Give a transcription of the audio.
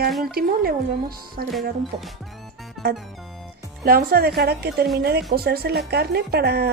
Al último le volvemos a agregar un poco. La vamos a dejar a que termine de cocerse la carne para